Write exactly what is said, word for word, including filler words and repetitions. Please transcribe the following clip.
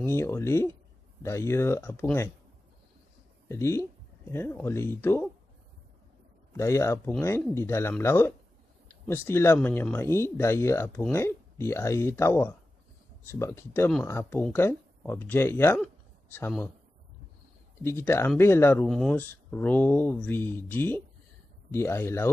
Oleh daya apungan. Jadi, ya, oleh itu daya apungan di dalam laut mestilah menyamai daya apungan di air tawar, sebab kita mengapungkan objek yang sama. Jadi kita ambillah rumus rho V G di air laut.